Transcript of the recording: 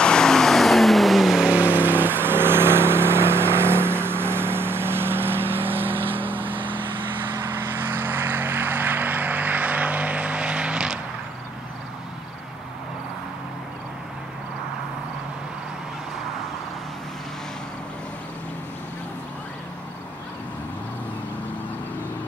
(no speech)